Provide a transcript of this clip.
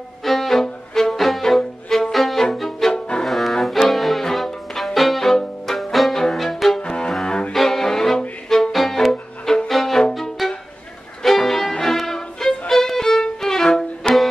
(no speech)